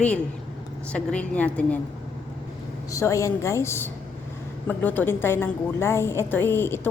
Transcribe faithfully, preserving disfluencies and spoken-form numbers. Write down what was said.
Grill. Sa grill natin yan. So, ayan guys. Magluto din tayo ng gulay. Ito, eh, ito.